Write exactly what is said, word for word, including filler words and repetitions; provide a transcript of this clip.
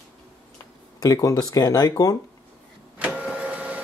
Click on the scan icon.